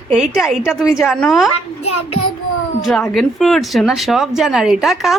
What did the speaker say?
এইটা তুমি জানো? Dragon fruit. সোনা সব জানার। এটা।